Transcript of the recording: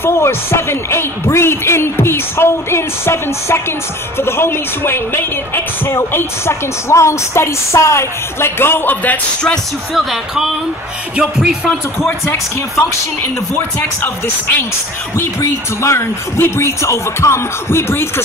4, 7, 8, breathe in peace, hold in 7 seconds for the homies who ain't made it. Exhale, 8 seconds, long, steady sigh. Let go of that stress, you feel that calm. Your prefrontal cortex can't function in the vortex of this angst. We breathe to learn, we breathe to overcome, we breathe because